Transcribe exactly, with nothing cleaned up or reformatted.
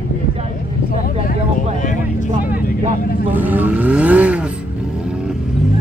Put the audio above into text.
Guys, respect that yellow flag. Truck, got to slow down.